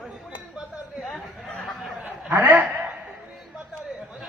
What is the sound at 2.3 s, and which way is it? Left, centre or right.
Speech, right.